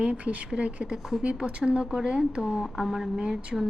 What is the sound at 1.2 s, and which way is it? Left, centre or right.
A woman's voice, right.